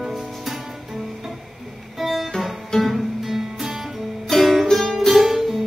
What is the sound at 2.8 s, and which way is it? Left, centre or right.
Music, centre.